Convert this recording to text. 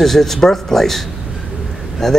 Is its birthplace. Now